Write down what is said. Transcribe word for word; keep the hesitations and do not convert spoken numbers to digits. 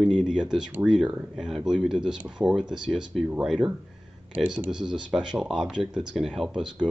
We need to get this reader, and I believe we did this before with the C S V writer. Okay, so this is a special object that's gonna help us go